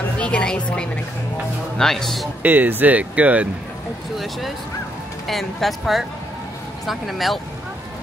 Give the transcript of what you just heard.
Vegan ice cream in a cup. Nice. Is it good? It's delicious. And best part, it's not gonna melt.